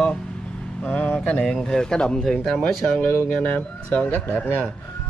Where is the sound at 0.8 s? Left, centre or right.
Left.